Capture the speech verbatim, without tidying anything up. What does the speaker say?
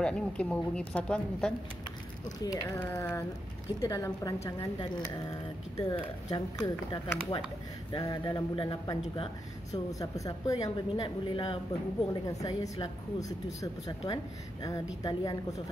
Ni mungkin menghubungi persatuan, Intan. Okey, uh, kita dalam perancangan dan uh, kita jangka kita akan buat uh, dalam bulan lapan juga. So siapa-siapa yang berminat bolehlah berhubung dengan saya selaku setiausaha persatuan uh, di talian kosong.